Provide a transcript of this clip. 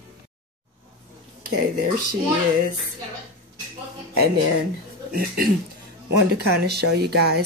Okay, there she is. And then wanted to kind of show you guys.